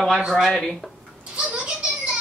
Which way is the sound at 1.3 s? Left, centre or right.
Right.